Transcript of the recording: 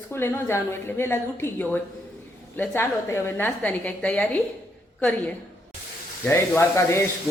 સ્કૂલે ન જવાનું એટલે વહેલા જ ઉઠી ગયો હોય. એટલે ચાલો તો હવે નાસ્તાની કંઈક તૈયારી કરીએ. જય દ્વારકાધીશ.